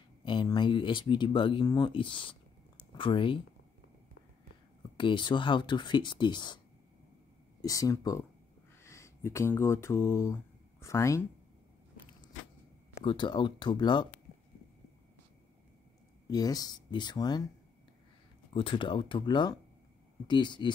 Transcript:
And my USB debugging mode is gray. Okay, so how to fix this? It's simple. You can go to find, go to Autoblock. Yes, this one. Go to the Autoblock. This is